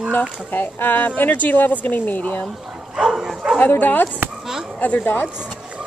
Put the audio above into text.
No. Okay. Energy level's gonna be medium. Yeah. Other dogs? Huh? Other dogs?